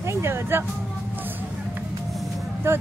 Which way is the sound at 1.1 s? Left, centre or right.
Right.